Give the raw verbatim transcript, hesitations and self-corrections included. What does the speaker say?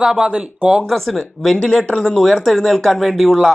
മുറാദാബാദിൽ കോൺഗ്രസിന് വെന്റിലേറ്ററിൽ നിന്ന് ഉയർത്തെഴുന്നേൽക്കാൻ വേണ്ടിയുള്ള.